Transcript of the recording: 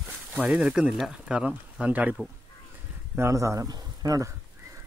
വഴി നിൽക്കുന്നില്ല, കാരണം സാധനം ചാടിപ്പോവും. ഇതാണ് സാധനം. ഏതാണ്ട്.